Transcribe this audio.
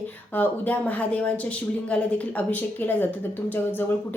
उद्या महादेवांच्या शिवलिंगाला देखील अभिषेक केला जातो. तर तुमच्या जवळ कुठे